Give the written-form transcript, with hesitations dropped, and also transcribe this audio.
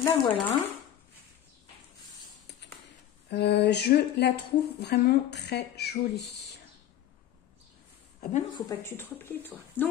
La voilà. Je la trouve vraiment très jolie. Ah ben non, faut pas que tu te replies, toi. Donc,